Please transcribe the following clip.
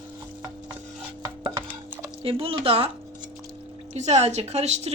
Ve bunu da güzelce karıştırıyorum.